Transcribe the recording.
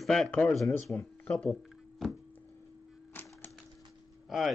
Fat cards in this one. Couple. All right.